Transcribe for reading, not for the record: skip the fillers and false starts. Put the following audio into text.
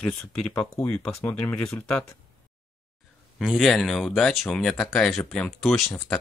Перепакую и посмотрим результат. Нереальная удача, у меня такая же прям точно в